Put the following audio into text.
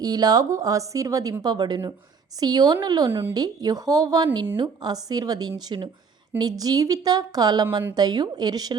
ఈలాగు ఆశీర్వదింపబడును. సీయోనులో నుండి యెహోవా నిన్ను ఆశీర్వదించును. నీ జీవిత కాలమంతయు.